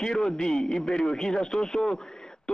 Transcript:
Χείροντη η περιοχή σας, τόσο.